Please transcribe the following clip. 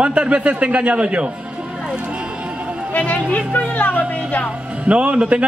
¿Cuántas veces te he engañado yo? En el disco y en la botella. No, no te he engañado.